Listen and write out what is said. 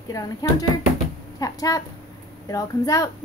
Get on the counter, tap, tap, it all comes out.